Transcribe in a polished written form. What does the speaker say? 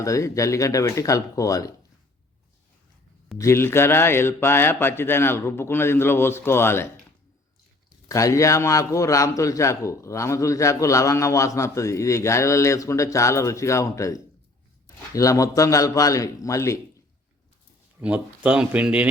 జల్లిగంట పెట్టి కలుపుకోవాలి. జీలకర్ర, ఎల్లిపాయ, పచ్చిధనియాలు రుబ్బుకున్నది ఇందులో పోసుకోవాలి. కళ్యామాకు, రామతులసాకు లవంగం వాసన వస్తుంది. ఇది గారెలలో వేసుకుంటే చాలా రుచిగా ఉంటుంది. ఇలా మొత్తం కలపాలి. మళ్ళీ మొత్తం పిండిని.